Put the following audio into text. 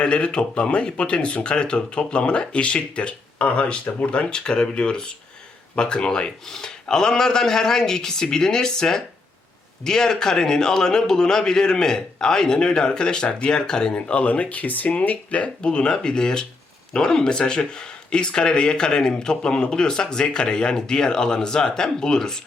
Kareleri toplamı hipotenüsün kare toplamına eşittir. Aha işte buradan çıkarabiliyoruz. Bakın olayı. Alanlardan herhangi ikisi bilinirse diğer karenin alanı bulunabilir mi? Aynen öyle arkadaşlar. Diğer karenin alanı kesinlikle bulunabilir. Doğru mu? Mesela şu x kare ile y karenin toplamını buluyorsak z kare yani diğer alanı zaten buluruz.